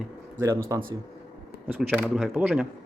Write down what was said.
Зарядну станцію. Ось включаю на друге положення.